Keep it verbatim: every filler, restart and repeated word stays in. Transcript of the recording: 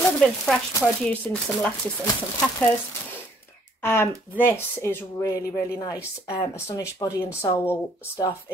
A little bit of fresh produce and some lettuce and some peppers. Um, this is really, really nice. Um, Astonish Body and Soul stuff.